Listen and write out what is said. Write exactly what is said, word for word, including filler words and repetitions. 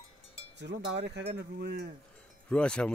Zilong dawari khaga na ruwa. Ruwa.